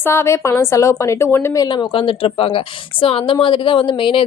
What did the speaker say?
பணம் செலவு பண்ணிவிட்டு ஒன்றுமே இல்லாமல் உட்காந்துட்டு இருப்பாங்க. ஸோ அந்த மாதிரி தான் வந்து மெயினாக.